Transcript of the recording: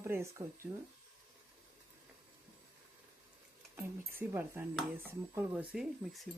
వేసుకోవచ్చు. మిక్సీ పడతాండి, వేసి ముక్కలు కోసి మిక్సీ.